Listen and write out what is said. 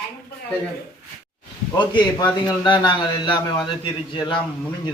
சரி, ஓகே. பார்த்தீங்கன்னா நாங்கள் எல்லாமே வந்து திரிச்சு எல்லாம் முடிஞ்சது.